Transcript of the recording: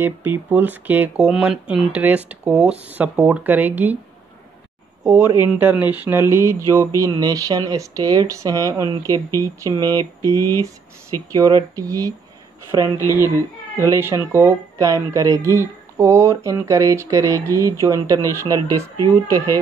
Peoples के common interest को support करेगी और इंटरनेशनली जो भी नेशन स्टेट्स हैं, उनके बीच में piece, security, friendly relation को कायम करेगी और इनकरेज करेगी जो इंटरनेशनल डिस्प्यूट है।